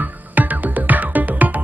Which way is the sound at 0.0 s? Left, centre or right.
Right.